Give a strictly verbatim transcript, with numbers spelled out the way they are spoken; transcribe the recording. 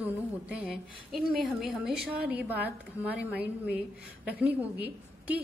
दोनों होते हैं, इनमें हमें हमेशा ये बात हमारे माइंड में रखनी होगी कि।